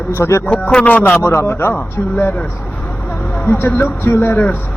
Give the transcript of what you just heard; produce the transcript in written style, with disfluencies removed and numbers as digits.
저게 코코넛 나무랍니다. Two letters. You just look two letters.